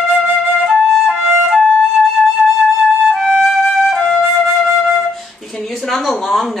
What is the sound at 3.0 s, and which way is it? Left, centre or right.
Music, centre.